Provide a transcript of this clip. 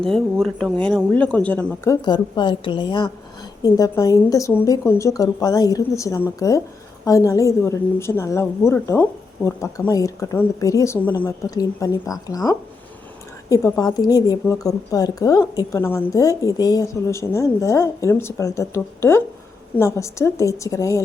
வந்து ஊறட்டுங்க. ஏன்னா உள்ளே கொஞ்சம் நமக்கு கருப்பாக இருக்கு இல்லையா, இந்த சொம்பே கொஞ்சம் கருப்பாக தான் இருந்துச்சு நமக்கு. அதனால இது ஒரு 2 நிமிஷம் நல்லா ஊறட்டும், ஒரு பக்கமாக இருக்கட்டும். இந்த பெரிய சொம்பு நம்ம இப்போ க்ளீன் பண்ணி பார்க்கலாம். இப்போ பார்த்திங்கன்னா இது எவ்வளோ கருப்பாக இருக்குது. இப்போ நான் வந்து இதே சொல்யூஷனை இந்த எலுமிச்சை பழத்தை தொட்டு நான் ஃபஸ்ட்டு தேய்ச்சிக்கிறேன்.